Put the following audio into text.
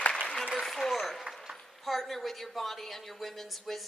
Number 4, partner with your body and your women's wisdom.